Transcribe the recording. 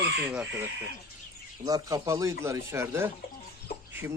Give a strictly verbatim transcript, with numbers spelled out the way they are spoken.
Musunuz arkadaşlar? Bunlar kapalıydılar içeride. Şimdi